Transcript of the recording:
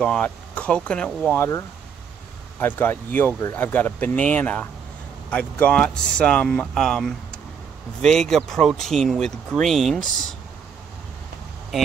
Got coconut water, I've got yogurt, I've got a banana, I've got some Vega protein with greens.